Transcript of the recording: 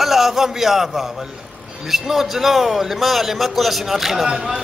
וואלה, אהבה מביאה אהבה, אבל לשנוא זה לא, למה כל השנאת חינם הזאת?